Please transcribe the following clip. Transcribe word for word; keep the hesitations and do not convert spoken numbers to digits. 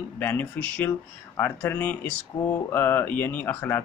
beneficial. Arthur ने इसको यानी अखलाक।